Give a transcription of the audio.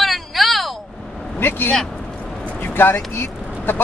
No! Nikki, Yeah. You've got to eat the